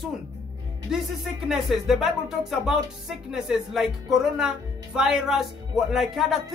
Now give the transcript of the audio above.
Soon. These sicknesses, the Bible talks about sicknesses like coronavirus, like other.